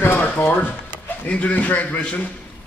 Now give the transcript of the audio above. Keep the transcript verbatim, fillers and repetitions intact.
Out our cars, engine and transmission.